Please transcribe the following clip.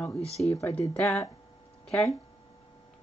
You see if I did that, okay?